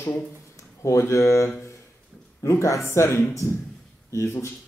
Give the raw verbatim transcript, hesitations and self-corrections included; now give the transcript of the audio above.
Hogy Lukács szerint Jézust.